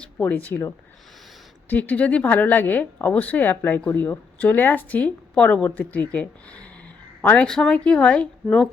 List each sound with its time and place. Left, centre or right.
0.2 s speech: left
1.7 s a woman's voice: left
7.4 s speech: centre